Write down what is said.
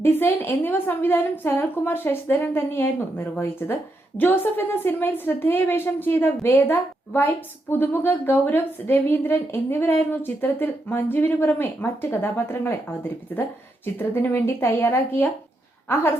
Design എന്നിവ സംവിധാനം സനൽകുമാർ ശശിധരൻ തന്നെയായിരുന്നു നിർവഹിച്ചത്. ജോസഫ് എന്ന സിനിമയിൽ ശ്രദ്ധേയ വേഷം ചെയ്ത വേദ വൈബ്സ്, പുതുമുഖ ഗൗരവ് രവീന്ദ്രൻ എന്നിവരായിരുന്നു ചിത്രത്തിൽ മഞ്ജുവിനു പുറമെ മറ്റ് കഥാപാത്രങ്ങളെ അവതരിപ്പിച്ചത്. ചിത്രത്തിനു വേണ്ടി തയ്യാറാക്കിയ അഹർ.